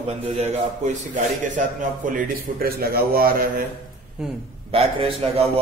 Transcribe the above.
बंद हो जाएगा। आपको इस गाड़ी के साथ में आपको लेडीज फुटरेस्ट लगा हुआ आ रहा है, बैक रेस्ट लगा हुआ।